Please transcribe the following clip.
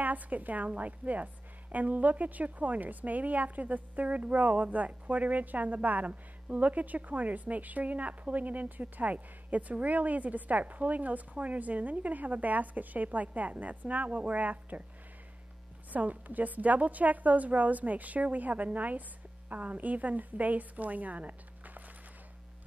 Basket down like this and look at your corners. Maybe after the third row of the quarter inch on the bottom, look at your corners. Make sure you're not pulling it in too tight. It's real easy to start pulling those corners in, and then you're going to have a basket shaped like that, and that's not what we're after. So just double check those rows, make sure we have a nice even base going on it.